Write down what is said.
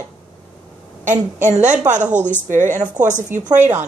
and led by the Holy Spirit, and of course, if you prayed on